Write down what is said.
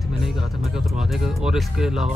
मैंने ही कहा था, मैं क्या उतरवा देगा। और इसके अलावा।